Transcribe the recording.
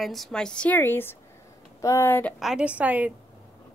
My series, but I decided.